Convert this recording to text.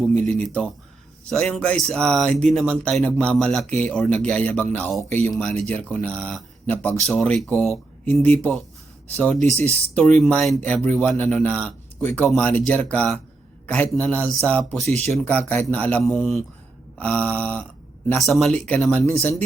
Bumili nito. So ayun guys, hindi naman tayo nagmamalaki or nagyayabang na okay yung manager ko na napag-sorry ko. Hindi po. So this is to remind everyone ano na kung ikaw manager ka, kahit na nasa position ka, kahit na alam mong nasa mali ka naman minsan,